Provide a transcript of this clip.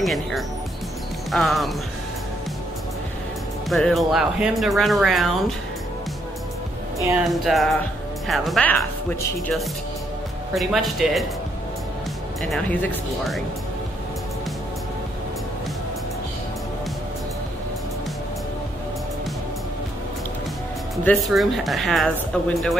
In here. But it'll allow him to run around and have a bath, which he just pretty much did. And now he's exploring. This room has a window.